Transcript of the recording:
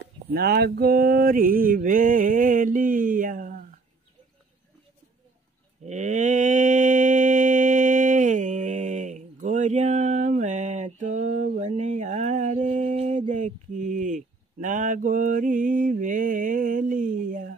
नागोरी भेलिया। ए गोरिया मैं तो बनियारे देखी नागोरी भेलिया।